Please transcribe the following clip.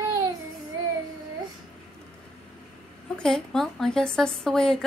Okay, well, I guess that's the way it goes.